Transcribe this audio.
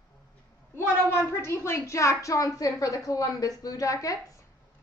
101 Printing Plate Jack Johnson for the Columbus Blue Jackets.